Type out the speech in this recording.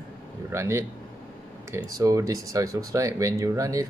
You run it. Okay, so this is how it looks like. When you run it